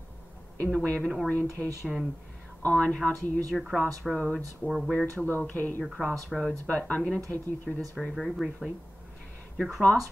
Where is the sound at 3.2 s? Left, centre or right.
Right.